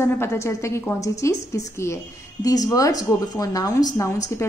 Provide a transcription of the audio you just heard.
हमें पता चलता है कि कौन सी चीज किसकी है। These words go before nouns, nouns के पहले।